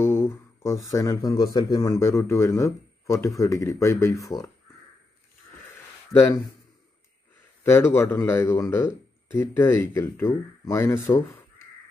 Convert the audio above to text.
Cos sine ആൽഫയും cos ആൽഫയും 1 by root 2 വരുന്നത് 45 degree, pi by 4. Then third ക്വാഡ്രന്റിലായതുകൊണ്ട് theta equal to minus of